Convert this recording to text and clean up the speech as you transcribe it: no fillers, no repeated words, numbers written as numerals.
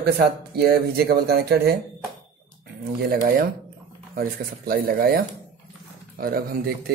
के साथ ये VGA cable connected है, ये लगाया और इसका सप्लाई लगाया। और अब हम देखते।